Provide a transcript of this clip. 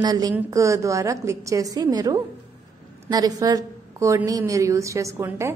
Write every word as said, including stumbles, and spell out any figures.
Link ద్వారా click చేసి మీరు నా రిఫర్ కోడ్ని మీరు యూజ్ చేసుకుంటే.